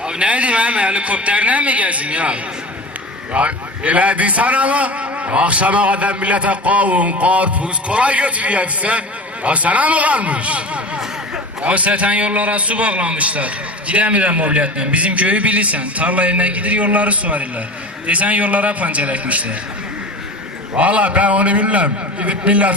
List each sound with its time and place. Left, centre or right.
0.0 s a sound: right
0.3 s a man's voice: right
20.7 s a man's voice: right